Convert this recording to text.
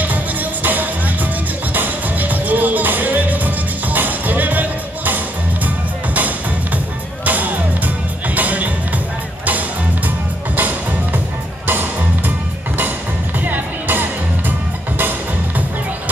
Oh, you hear it? You hear it? Ah, I ain't heard it.